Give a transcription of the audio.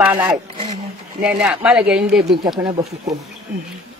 Manay. Nena malage inde Binta fana bafuko.